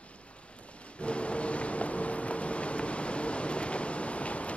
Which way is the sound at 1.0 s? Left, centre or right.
Left.